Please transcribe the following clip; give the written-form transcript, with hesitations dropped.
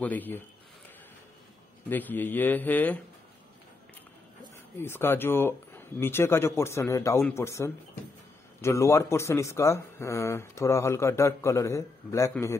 वो देखिए ये है इसका जो नीचे का जो पोर्शन है, डाउन पोर्शन, जो लोअर पोर्शन इसका थोड़ा हल्का डार्क कलर है, ब्लैक में है।